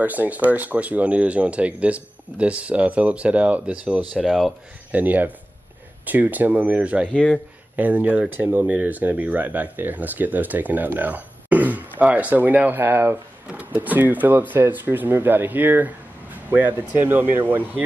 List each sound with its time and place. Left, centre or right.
0.0 s speech: right
4.3 s speech: centre
4.9 s speech: right
7.1 s speech: centre
7.7 s speech: centre
13.5 s speech: centre